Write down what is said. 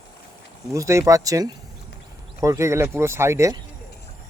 বুঝতেই পারছেন, ফড়কে গেলে পুরো সাইডে।